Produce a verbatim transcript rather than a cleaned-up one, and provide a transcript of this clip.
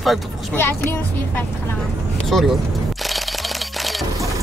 Vijftig volgens mij. Ja, driehonderdvierenvijftig langer. Sorry hoor.